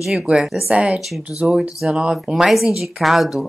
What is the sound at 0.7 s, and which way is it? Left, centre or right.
Speech, right.